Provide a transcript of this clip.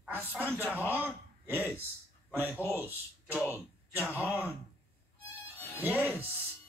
اسبم جهان؟ Yes, my horse, John. جهان. Yes.